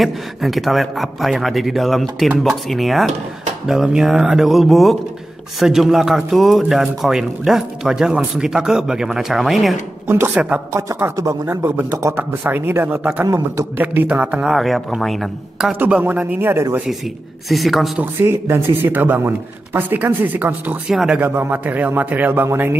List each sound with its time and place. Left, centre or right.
0.0 s a man's voice: centre
10.0 s speech: right
10.3 s speech: centre
11.5 s a man's voice: right; by 15.7 s centre
15.8 s a man's voice: right
17.5 s a man's voice: centre
18.2 s a man's voice: right
20.9 s a man's voice: centre
21.2 s a man's voice: right